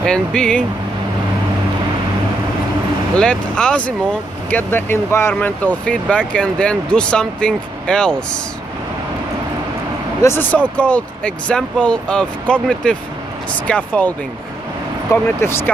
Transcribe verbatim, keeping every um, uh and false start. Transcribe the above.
And B, let Asimo get the environmental feedback and then do something else. This is so-called example of cognitive scaffolding. Cognitive scaffolding.